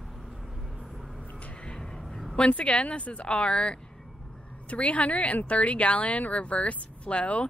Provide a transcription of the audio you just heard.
Once again, this is our 330 gallon reverse flow.